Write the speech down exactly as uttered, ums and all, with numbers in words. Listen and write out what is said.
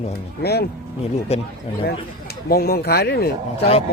แม่น นี่ลูกเพิ่น แม่นมองมองขายด้วยนี่ มองขาย เจ้า